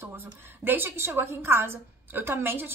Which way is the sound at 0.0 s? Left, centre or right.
Right.